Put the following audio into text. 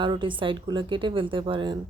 পাউরুটির সাইডগুলো কেটে ফেলতে পারেন।